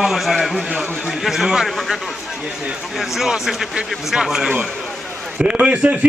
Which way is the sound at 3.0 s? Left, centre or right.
Centre.